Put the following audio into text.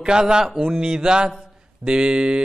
Cada unidad de